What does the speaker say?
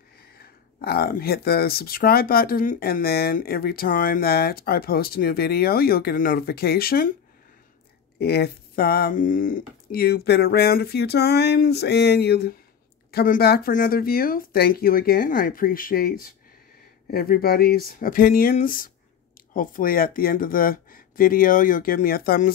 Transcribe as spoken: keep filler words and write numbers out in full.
Um, hit the subscribe button, and then every time that I post a new video, you'll get a notification. If um, you've been around a few times and you're coming back for another view, thank you again. I appreciate everybody's opinions. Hopefully at the end of the video, you'll give me a thumbs